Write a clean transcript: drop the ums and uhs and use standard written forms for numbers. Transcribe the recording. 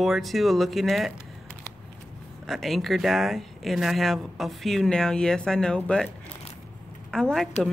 Forward to looking at an Anchor die, and I have a few now. Yes, I know, but I like them.